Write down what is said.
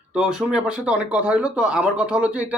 তো সুমি আপার সাথে অনেক কথা হলো। তো আমার কথা হলো যে এটা।